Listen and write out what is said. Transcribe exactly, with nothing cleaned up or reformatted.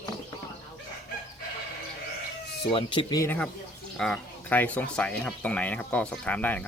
ส่วนคลิปนี้นะครับ ใครสงสัยนะครับตรงไหนนะครับก็สอบถามได้นะครับ